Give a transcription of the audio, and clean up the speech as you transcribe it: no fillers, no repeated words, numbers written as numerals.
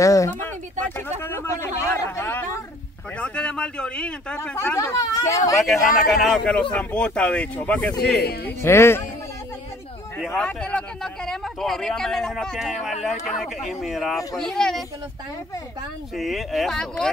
Vamos a invitar, chicas, para que no te dé mal de orín, entonces pensando. Va que se han ganado que los zambuta, bicho, va que sí. Sí. Fíjate, que lo que no queremos es que todavía me no tiene valer que no que y mira, pues. Mire, ve que lo están enfocando. Sí, eso.